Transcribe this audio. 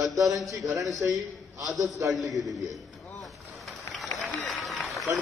गद्दारांची घराणेशाही आजच गाडली गेलेली आहे. पण.